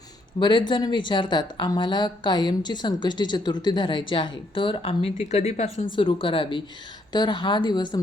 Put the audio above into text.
बरेच जण विचारतात, आम्हाला कायमची संकष्टी चतुर्थी धरायची आहे, तर आम्ही ती कधीपासून सुरू करावी? तर हा दिवस.